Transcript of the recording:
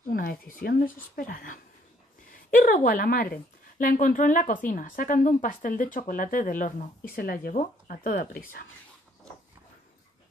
Una decisión desesperada. Y robó a la madre. La encontró en la cocina, sacando un pastel de chocolate del horno, y se la llevó a toda prisa.